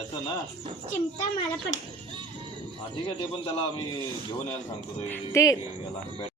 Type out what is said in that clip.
याचं ना. चिमटा मला पण. हा, ठीक आहे, ते पण त्याला मी घेऊन यायला सांगतो ते याला.